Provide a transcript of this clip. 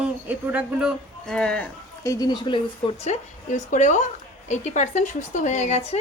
এই প্রোডাক্টগুলো, এই জিনিসগুলো ইউজ করছে, ইউজ করেও 80% সুস্থ হয়ে গেছে।